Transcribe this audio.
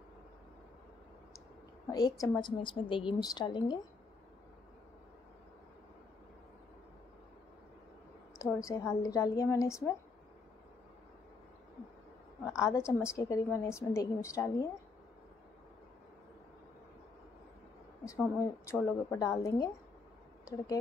और 1 चम्मच हम इसमें देगी मिर्च डालेंगे। थोड़े से हल्दी डाली है मैंने इसमें और आधा चम्मच के करीब मैंने इसमें देगी मिर्च डाली है। इसको हम छोलों के ऊपर डाल देंगे तड़के।